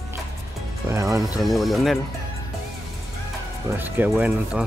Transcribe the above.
Pues a nuestro amigo Leonel. Pues qué bueno entonces.